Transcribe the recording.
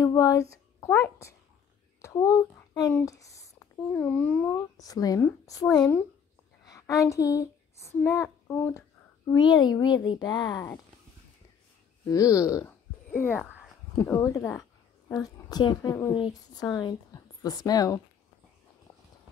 Was quite tall and slim. Slim. And he smelled really, really bad. Ugh. Yeah. Look at that. That definitely makes a sign. That's the smell.